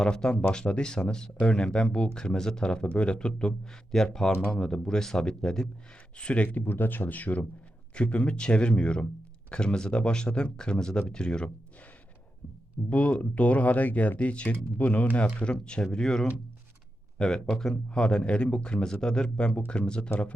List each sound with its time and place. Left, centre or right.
0.0 s speech: centre
6.6 s speech: left; by 11.5 s centre
12.9 s speech: left